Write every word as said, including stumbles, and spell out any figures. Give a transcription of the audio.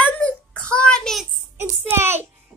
In the comments and say,